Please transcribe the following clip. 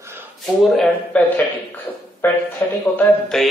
Poor and pathetic, pathetic होता है।